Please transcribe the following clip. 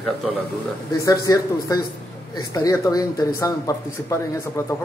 Todas las dudas. De ser cierto, ¿usted estaría todavía interesado en participar en esa plataforma?